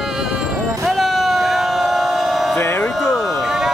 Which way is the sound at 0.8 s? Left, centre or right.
Centre.